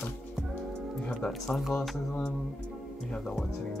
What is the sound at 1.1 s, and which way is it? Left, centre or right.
Speech, centre.